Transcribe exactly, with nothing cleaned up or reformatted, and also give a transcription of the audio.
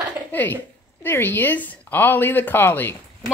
Hey, there he is, Ollie the Collie. Come